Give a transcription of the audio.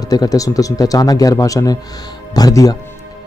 करते करते सुनते सुनते अचानक गैर भाषा ने भर दिया।